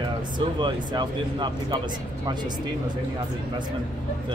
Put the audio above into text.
Silver itself did not pick up as much steam as any other investment.